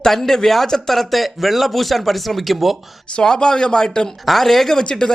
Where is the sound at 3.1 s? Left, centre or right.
Centre.